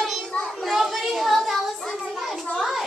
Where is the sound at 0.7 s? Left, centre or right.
Centre.